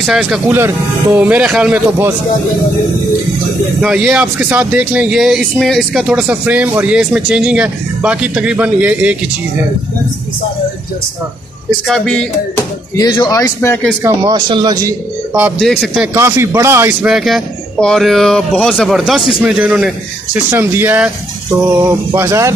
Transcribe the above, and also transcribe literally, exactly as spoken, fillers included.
Size का cooler तो मेरे ख्याल में तो बहुत। हाँ, ये आप इसके साथ देख लें, ये इसमें इसका थोड़ा सा फ्रेम और ये इसमें चेंजिंग है, बाकी तकरीबन ये एक ही चीज़ है। इसका भी ये जो आइस बैग है इसका माशाल्लाह जी आप देख सकते हैं काफ़ी बड़ा आइस बैग है और बहुत ज़बरदस्त इसमें जो इन्होंने सिस्टम दिया है। तो बाज़ार।